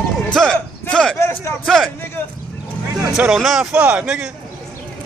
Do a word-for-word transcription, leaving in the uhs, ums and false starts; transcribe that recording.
Tut, tut, tut. Tut on nine five, nigga.